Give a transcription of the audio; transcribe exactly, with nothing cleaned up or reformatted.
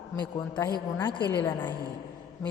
मी कोणताही गुन्हा केलेला नाही. मी.